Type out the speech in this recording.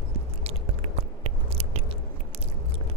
(no speech)